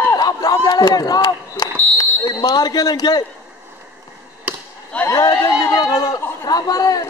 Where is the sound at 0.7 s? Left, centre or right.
Left.